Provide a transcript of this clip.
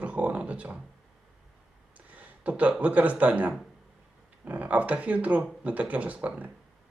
Прихованого до цього. Тобто використання автофільтру не таке вже складне.